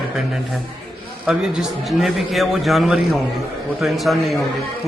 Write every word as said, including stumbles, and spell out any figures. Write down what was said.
Dependent है। अब ये जिसने भी किया, वो जानवर ही होंगे, वो तो इंसान नहीं होंगे।